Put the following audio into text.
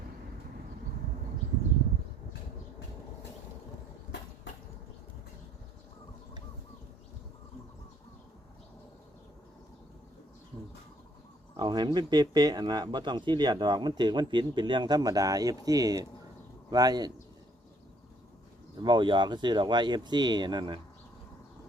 เอาให้มันเป็นเป๊ะๆอันละบ่ต้องซีเรียสดอกมันถือมันผิดเป็นเรื่องธรรมดา FC ว่า เว้าหยอกก็ซื้อดอกว่า FC นั่นน่ะ